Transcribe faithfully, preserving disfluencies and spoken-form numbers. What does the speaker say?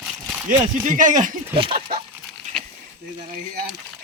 ये अशी ठीक आहे का? ते जरा हे आण.